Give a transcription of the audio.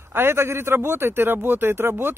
А это, говорит, работает и работает, работает.